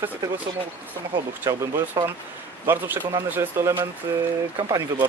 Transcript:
Kwestię tego samochodu chciałbym, bo jest pan bardzo przekonany, że jest to element kampanii wyborczej.